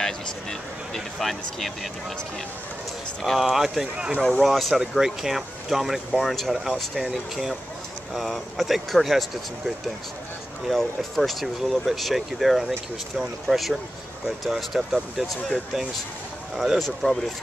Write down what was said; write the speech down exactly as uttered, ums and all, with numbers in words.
Guys, you said they, they defined this camp. They had the best camp. Uh, I think, you know, Ross had a great camp. Dominic Barnes had an outstanding camp. Uh, I think Kurt Hess did some good things. You know, at first he was a little bit shaky there. I think he was feeling the pressure, but uh, stepped up and did some good things. Uh, those are probably the